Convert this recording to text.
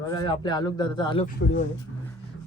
बघा, हे आपल्या आलोक दादाचा आलोक स्टुडिओ आहे.